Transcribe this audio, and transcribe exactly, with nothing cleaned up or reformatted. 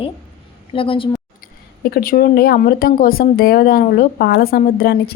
ఇలా కొంచెం ఇక్కడ చూడండి, అమృతం కోసం దేవదానవులు పాల సముద్రాన్ని.